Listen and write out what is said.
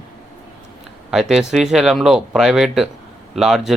అయితే శ్రీశైలంలో private LADS.